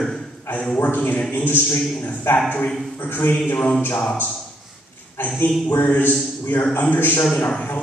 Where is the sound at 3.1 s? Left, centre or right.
Left.